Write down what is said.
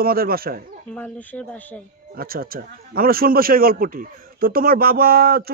তোমাদের বাসায়? মানুষের বাসায়। আচ্ছা আচ্ছা, আমরা শুনবো সেই গল্পটি। তো তোমার বাবা।